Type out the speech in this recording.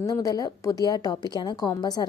ഇന്ന് മുതൽ പുതിയ ടോപ്പിക്കാണ് കോമ്പസ്.